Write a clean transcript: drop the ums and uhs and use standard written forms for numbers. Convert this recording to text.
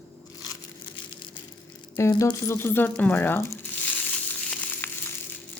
434 numara.